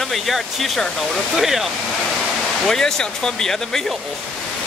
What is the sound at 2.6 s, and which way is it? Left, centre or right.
Speech, centre.